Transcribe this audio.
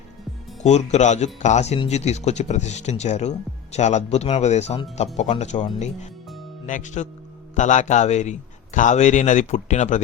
కూర్గ్ రాజు కాశీ నుంచి తీసుకొచ్చి ప్రతిష్ఠించారు. చాలా అద్భుతమైన ప్రదేశం, తప్పకుండా చూడండి. నెక్స్ట్ తలా కావేరి, కావేరీ నది పుట్టిన ప్రదేశం.